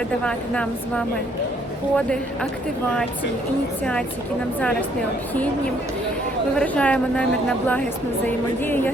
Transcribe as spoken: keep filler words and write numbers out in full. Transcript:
Давати нам з вами коди активації, ініціації, які нам зараз необхідні. Ми виражаємо намір на благісну взаємодію. Я